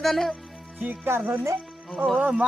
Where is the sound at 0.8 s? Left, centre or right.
Right.